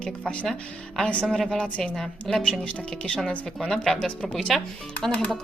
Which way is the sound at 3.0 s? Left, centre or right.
Centre.